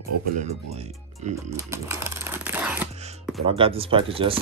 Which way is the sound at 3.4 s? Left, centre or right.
Centre.